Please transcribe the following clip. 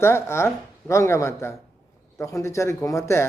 আর গঙ্গা মাতা। তখন যে চারি গোমাতা।